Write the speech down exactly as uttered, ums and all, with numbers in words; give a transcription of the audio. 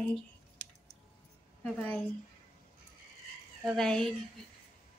Bye-bye. Bye-bye.